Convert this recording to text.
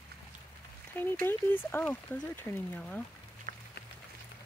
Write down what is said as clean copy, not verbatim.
Tiny babies. Oh, those are turning yellow.